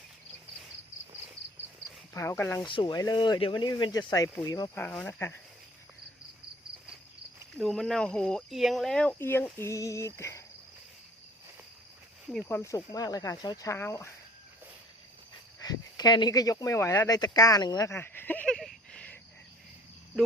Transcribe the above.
มะพร้าวกำลังสวยเลย เดี๋ยววันนี้เป็นจะใส่ปุ๋ยมะพร้าวนะคะ ดูมันเน่าโหเอียงแล้วเอียงอีก มีความสุขมากเลยค่ะ เช้าเช้าๆแค่นี้ก็ยกไม่ไหวแล้วได้ตะกร้าหนึ่งแล้วค่ะ ดู